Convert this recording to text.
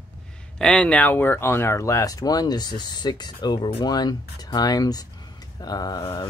And now we're on our last one. This is 6 over 1 times.